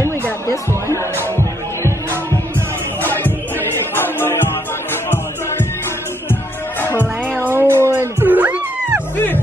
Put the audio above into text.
Then we got this one. Clown.